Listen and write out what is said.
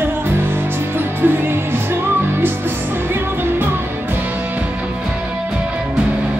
Je ne vois plus les gens, mais je me sens bien vraiment.